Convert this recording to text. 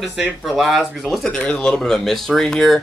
To save it for last because it looks like there is a little bit of a mystery here.